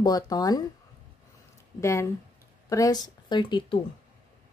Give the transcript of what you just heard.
Button, then press 32.